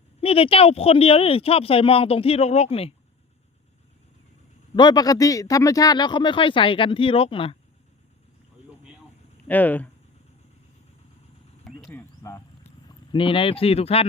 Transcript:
มีแต่เจ้าคนเดียวที่ชอบใส่มองตรงที่รกๆนี่ โดยปกติธรรมชาติแล้วเขาไม่ค่อยใส่กันที่รกนะ เออ นี่นะ FC ทุกท่าน